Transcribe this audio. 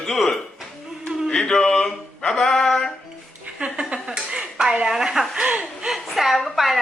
Good. Ido. Bye bye. ไปแล้วนะคะแซมก็ไปแล้ว。